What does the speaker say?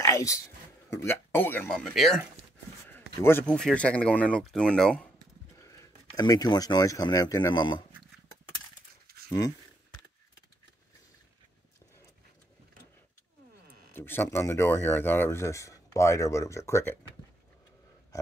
Guys, what do we got? Oh, we got a mama bear. There was a poof here a second ago when I looked at the window. I made too much noise coming out, didn't I, Mama? Hmm? There was something on the door here. I thought it was a spider, but it was a cricket. I